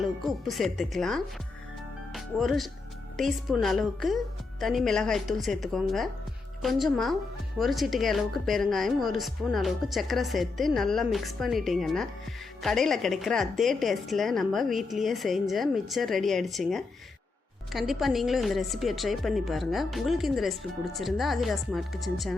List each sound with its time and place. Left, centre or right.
0.0 s a woman's voice: centre